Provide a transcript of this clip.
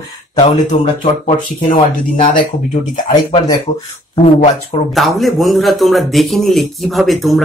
তাহলে তোমরা চটপট শিখে নাও, আর যদি না দেখো ভিডিওটিকে আরেকবার দেখো, পুরো ওয়াচ করো। তাহলে বন্ধুরা তোমরা দেখে নিলে কিভাবে তোমরা।